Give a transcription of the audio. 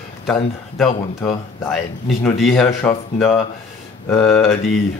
dann darunter leiden. Nicht nur die Herrschaften da, die